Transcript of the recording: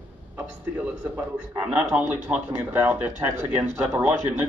I'm not only talking about the attacks against Zaporozhye.